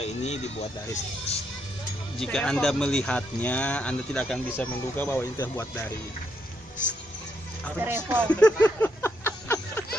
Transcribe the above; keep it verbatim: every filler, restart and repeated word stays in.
Ini dibuat dari, jika Anda melihatnya, Anda tidak akan bisa menduga bahwa ini terbuat dari Styrofoam.